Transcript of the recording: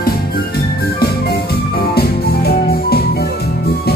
(no speech)